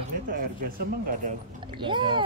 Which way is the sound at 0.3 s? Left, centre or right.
Right.